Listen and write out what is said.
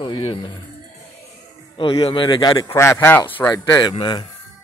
Oh, yeah, man. Oh, yeah, man. They got a crap house right there, man.